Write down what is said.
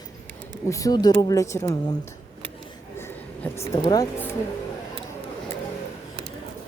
Усюди роблять ремонт. Реставрацію.